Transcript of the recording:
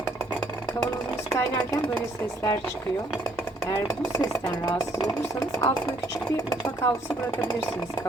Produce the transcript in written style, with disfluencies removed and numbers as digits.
Kavanozumuz kaynarken böyle sesler çıkıyor. Eğer bu sesten rahatsız olursanız altına küçük bir mutfak havlusu bırakabilirsiniz.